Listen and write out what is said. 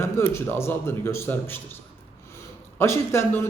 Ölçüde azaldığını göstermiştir zaten. Aşil tendonu.